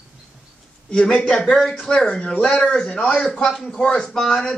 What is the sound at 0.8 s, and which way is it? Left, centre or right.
Speech, centre.